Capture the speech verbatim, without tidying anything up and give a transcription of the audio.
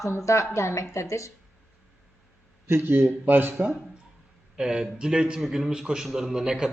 Aklımıza gelmektedir. Peki başka? E, dil eğitimi günümüz koşullarında ne kadar